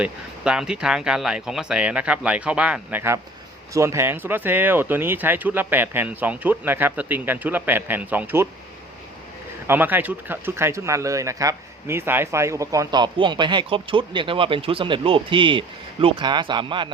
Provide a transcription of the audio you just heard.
ตามทิศทางการไหลของกระแสนะครับไหลเข้าบ้านนะครับ ส่วนแผงโซลาร์เซลล์ตัวนี้ใช้ชุดละ 8 แผ่น 2 ชุดนะครับ string กันชุดละ 8 แผ่น 2 ชุด เอามาให้ชุดชุดใครชุดมันเลยนะครับ มีสายไฟอุปกรณ์ต่อพ่วงไปให้ครบชุด เรียกได้ว่าเป็นชุดสำเร็จรูปที่ลูกค้าสามารถ